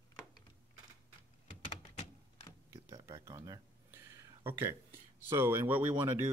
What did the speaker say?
Get that back on there. Okay, so and what we want to do